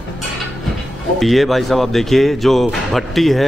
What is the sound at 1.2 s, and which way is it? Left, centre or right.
Speech, centre.